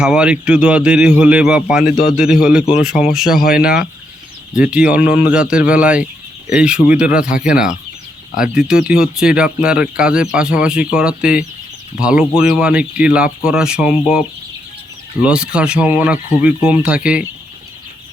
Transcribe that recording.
খাবার একটু দেওয়া দেরি হলে বা পানি দেওয়া দেরি হলে কোনো সমস্যা হয় না, যেটি অন্য অন্য জাতের বেলায় এই সুবিধাটা থাকে না। আর দ্বিতীয়টি হচ্ছে এটা আপনার কাজের পাশাপাশি করাতে ভালো পরিমাণ একটি লাভ করা সম্ভব, লস খাওয়ার সম্ভাবনা খুবই কম থাকে।